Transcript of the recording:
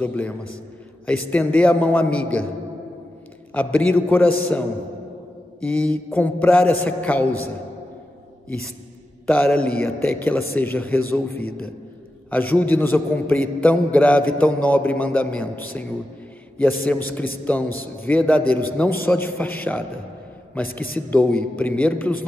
Problemas, a estender a mão amiga, abrir o coração e comprar essa causa e estar ali até que ela seja resolvida. Ajude-nos a cumprir tão grave, tão nobre mandamento, Senhor, e a sermos cristãos verdadeiros, não só de fachada, mas que se doe primeiro pelos